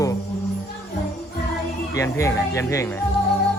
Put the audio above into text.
เปลี่ยนเพลงไหมเปลี่ยนเพลงไหม